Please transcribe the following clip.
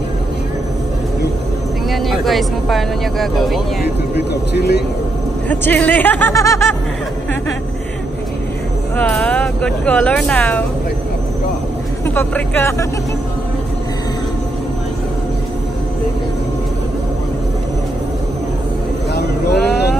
Tingnan niyo guys kung paano niya gagawin yan. Little bit of chili. Chili. Wow, good color now. Like paprika. Paprika. Now we're rolling on.